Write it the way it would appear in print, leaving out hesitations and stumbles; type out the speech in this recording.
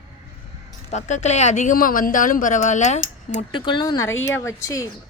பக்கக்கிளை அதிகமாக வந்தாலும் பரவாயில்ல, மொட்டுக்களும் நிறையா வச்சு.